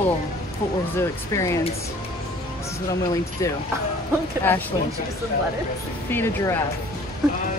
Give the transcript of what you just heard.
Fort Worth Zoo experience. This is what I'm willing to do. Can Ashley. I feed you some lettuce? Feed a giraffe.